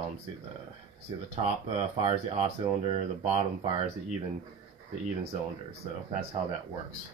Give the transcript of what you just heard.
See the top fires the odd cylinder, the bottom fires the even cylinder. So that's how that works.